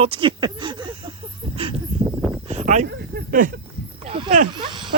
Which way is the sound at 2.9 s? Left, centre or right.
Right.